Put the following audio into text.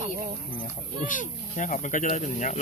อย่างเงี้ยครับเนี่ยครับมันก็จะได้เป็นอย่างเงี้ย